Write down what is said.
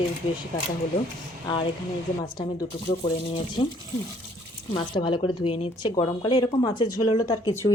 বেশি কাটা হলো। আর এখানে এই যে মাছটা আমি দুটুকরো করে নিয়েছি। মাছটা ভালো করে ধুয়ে নিচ্ছে। গরমকালে এরকম মাছের ঝোল হলো তার কিছুই।